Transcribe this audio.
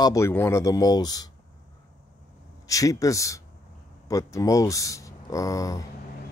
Probably one of the most cheapest, but the most